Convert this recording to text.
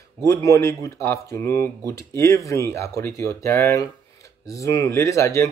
Good morning, good afternoon, good evening, according to your time zone. Ladies and gentlemen.